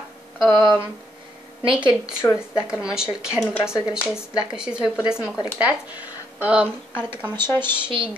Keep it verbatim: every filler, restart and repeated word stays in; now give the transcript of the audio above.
Um, Naked Truth, dacă nu mă înșel, chiar nu vreau să greșesc, dacă știți voi puteți să mă corectați. Um, arată cam așa și.